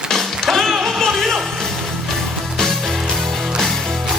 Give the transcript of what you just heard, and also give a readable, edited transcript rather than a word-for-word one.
Un pochino!